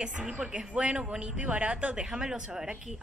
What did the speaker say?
Que sí, porque es bueno, bonito y barato, déjamelo saber aquí.